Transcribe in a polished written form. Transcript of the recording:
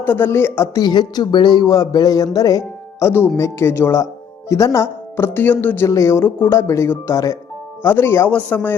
ಭಾರತದಲ್ಲಿ ಅತಿ ಹೆಚ್ಚು ಬೆಳೆಯುವ ಬೆಳೆ ಎಂದರೆ ಅದು ಮೆಕ್ಕೆಜೋಳ. ಇದನ್ನು ಪ್ರತಿಯೊಂದು ಜಿಲ್ಲೆಯವರು ಕೂಡ ಬೆಳೆಯುತ್ತಾರೆ. ಆದರೆ ಯಾವ ಸಮಯ.